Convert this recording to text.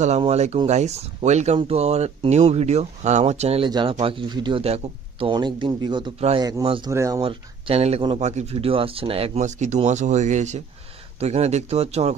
আসসালামু আলাইকুম guys, welcome to our new video. আর আমার চ্যানেলে যারা পাখির ভিডিও দেখো, তো অনেক দিন বিগত প্রায় এক মাস ধরে আমার চ্যানেলে কোনো পাখির ভিডিও আসছে না, এক মাস কি দু মাসও হয়ে গিয়েছে। তো এখানে দেখতে পাচ্ছ আমার।